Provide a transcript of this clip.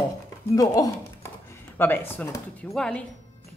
No! Vabbè, sono tutti uguali.